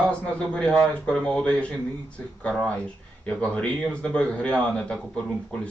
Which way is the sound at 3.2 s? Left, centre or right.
Centre.